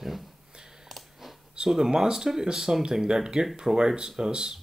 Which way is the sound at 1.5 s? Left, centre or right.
Centre.